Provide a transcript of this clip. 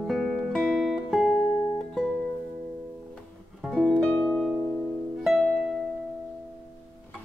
(no speech)